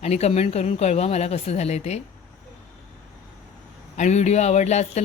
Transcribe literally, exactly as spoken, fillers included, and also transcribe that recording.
आणि कमेंट करून कळवा मला कसं झालं आहे ते. आणि व्हिडिओ आवडला असेल.